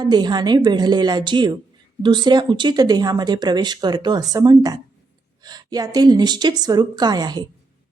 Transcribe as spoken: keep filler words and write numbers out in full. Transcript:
देहाने वेढलेला जीव दुसऱ्या उचित देहामध्ये प्रवेश करतो असं म्हणतात. यातील निश्चित स्वरूप काय आहे?